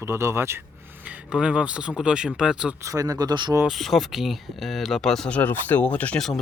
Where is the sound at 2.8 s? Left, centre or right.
Right.